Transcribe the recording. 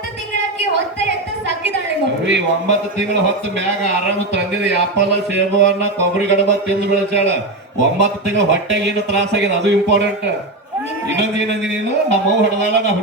ತಿಂಗಳಕ್ಕೆ ಹೊತ್ತ ಎತ್ತ ಸಾಕಿದಾಳೆ ನಿಮಗೆ. ಅವಿ 9 ತಿಂಗಳ ಹೊತ್ತು ಮ್ಯಾಗ ಆರಾಮ ತಂದಿದ ಆಪಲ, ಸೇಬು ಅನ್ನ, ಕೊಬ್ಬರಿ ಗಡಬ ತಿಂದು ಬೆಳೆಸ್ಯಾಳ. 9 ತಿಂಗಳ ಹೊಟ್ಟೆಗೆ ಏನು ತ್ರಾಸ ಆಗ್ಯದ, ಅದು ಇಂಪಾರ್ಟೆಂಟ್. ಇನ್ನೊಂದ್ ಏನಂದಿ ನೀನು? ನಮ್ಮ ಅವ್ವ ಹೊಡೆದಾಳ, ನಾ.